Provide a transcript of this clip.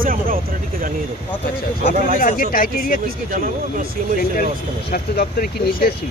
আমরা অথরিটিকে জানিয়ে দেবো। আপনাদের আজকে ক্রাইটেরিয়া কি কি ছিল? জানাবো, সেন্ট্রাল স্বাস্থ্য দপ্তরের কি নির্দেশ ছিল?